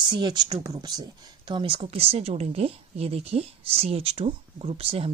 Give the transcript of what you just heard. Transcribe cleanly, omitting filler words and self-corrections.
CH2 group से। तो हम इसको किससे जोड़ेंगे, ये देखिए CH2 group से हम।